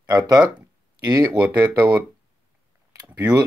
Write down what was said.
А так, и вот это вот пью.